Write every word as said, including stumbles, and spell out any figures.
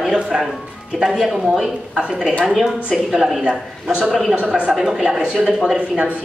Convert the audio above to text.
Fran, que tal día como hoy, hace tres años, se quitó la vida. Nosotros y nosotras sabemos que la presión del poder financiero